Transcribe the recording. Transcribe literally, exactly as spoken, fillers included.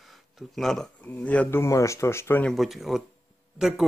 Тут надо, я думаю, что что-нибудь вот такое.